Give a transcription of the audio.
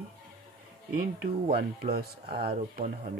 into 1 plus R upon 100।